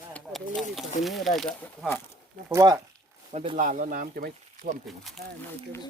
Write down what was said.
ตรงนี้ก็ได้ก็ เพราะว่า มันเป็นลานแล้วน้ำจะไม่ท่วมถึง